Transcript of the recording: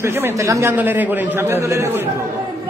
Semplicemente cambiando le regole in gioco. Cambiando le regole in gioco.